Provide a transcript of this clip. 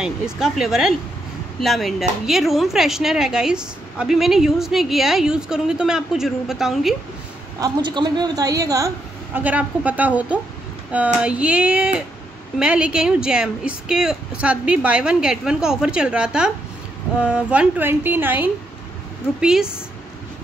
इसका फ्लेवर है लावेंडर। ये रूम फ्रेशनर है गाइस, अभी मैंने यूज़ नहीं किया है, यूज़ करूँगी तो मैं आपको ज़रूर बताऊँगी। आप मुझे कमेंट में बताइएगा अगर आपको पता हो तो। ये मैं लेके आई हूँ जैम, इसके साथ भी by one get one का ऑफ़र चल रहा था, 129 रुपीज़।